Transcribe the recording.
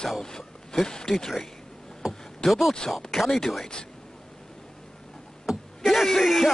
Self 53. Double top, can he do it? Yes, he can!